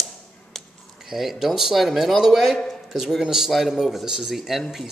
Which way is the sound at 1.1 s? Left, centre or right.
Centre.